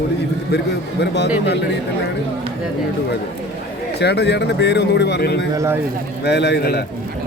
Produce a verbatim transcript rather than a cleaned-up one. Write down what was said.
ഇവർക്ക് ഇവരുടെ ഭാഗത്ത് നല്ല രീതിയിൽ തന്നെയാണ് മുന്നോട്ട് പോയത്. ചേട്ടാ, ചേട്ടന്റെ പേര് ഒന്നുകൂടി പറഞ്ഞത്? വേലായുധല്ലേ?